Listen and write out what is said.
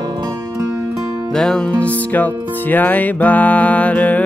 Den skatt jeg bærer.